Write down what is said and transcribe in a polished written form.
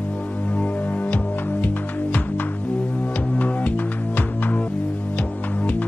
(no speech)